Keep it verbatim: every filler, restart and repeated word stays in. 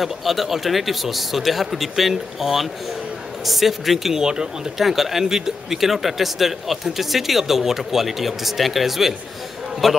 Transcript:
Have other alternative sources, so they have to depend on safe drinking water on the tanker, and we, we cannot attest the authenticity of the water quality of this tanker as well. But